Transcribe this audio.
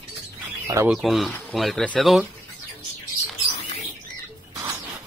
Ahora voy con el crecedor.